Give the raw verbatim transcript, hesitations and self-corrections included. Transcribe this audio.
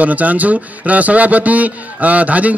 गर्न चाहन्छु र सभापति धादिङ।